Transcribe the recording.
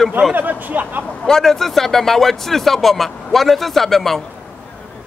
Plot. Wɔde nsesa bɛma wakyiri sɛ bɔma. Wɔde nsesa bɛma wo.